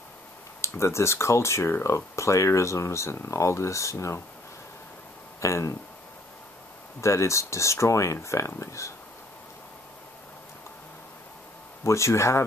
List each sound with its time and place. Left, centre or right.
0.6 s speech: left
5.4 s speech: left
7.0 s speech: left
11.8 s speech: left